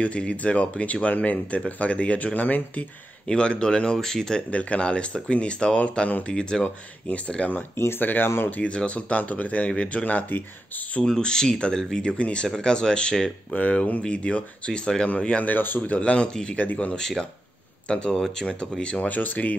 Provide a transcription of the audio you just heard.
Io utilizzerò principalmente per fare degli aggiornamenti riguardo le nuove uscite del canale, quindi stavolta non utilizzerò Instagram. Instagram lo utilizzerò soltanto per tenervi aggiornati sull'uscita del video, quindi se per caso esce un video su Instagram vi manderò subito la notifica di quando uscirà. Tanto ci metto pochissimo, faccio screen.